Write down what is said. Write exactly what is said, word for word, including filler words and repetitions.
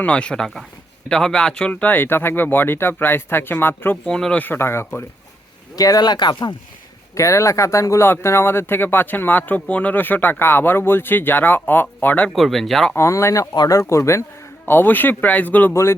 নয়শো টাকা। এটা হবে আঁচলটা, এটা থাকবে বডিটা। প্রাইস থাকছে মাত্র পনেরোশো টাকা করে। কেরালা কাতান, কেরালা কাতানগুলো আপনারা আমাদের থেকে পাচ্ছেন মাত্র পনেরোশো টাকা। আবারও বলছি, যারা অর্ডার করবেন, যারা অনলাইনে অর্ডার করবেন, অবশ্যই প্রাইসগুলো বলে।